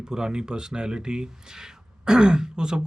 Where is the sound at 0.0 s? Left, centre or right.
Centre.